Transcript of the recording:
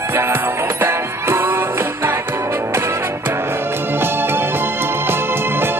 Down that groove tonight.